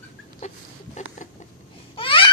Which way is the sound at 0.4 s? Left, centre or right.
Left.